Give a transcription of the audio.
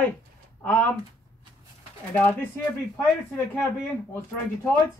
And this here be Pirates of the Caribbean on Stranger Tides.